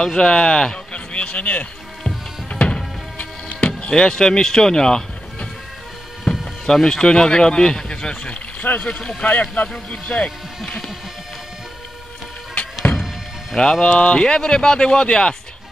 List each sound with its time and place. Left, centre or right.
0.0 s speech: left
0.9 s speech: left
2.5 s music: left
3.9 s speech: left
6.3 s music: centre
6.6 s a man's voice: left
9.2 s speech: left
9.8 s a man's voice: left
12.9 s music: left
13.6 s speech: left